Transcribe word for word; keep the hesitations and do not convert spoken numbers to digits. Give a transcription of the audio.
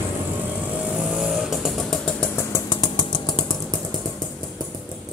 (no speech)